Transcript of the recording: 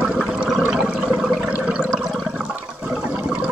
(no speech)